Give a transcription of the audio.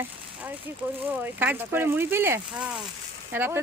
আর কি করবো, কাজ করে মুড়ি পেলে? হ্যাঁ। রাতে।